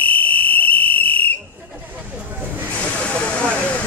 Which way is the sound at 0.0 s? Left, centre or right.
Left.